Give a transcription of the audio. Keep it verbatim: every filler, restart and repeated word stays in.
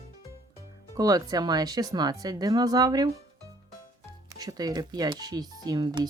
Колекція має шістнадцять динозаврів. чотири, п'ять, шість, сім, вісім.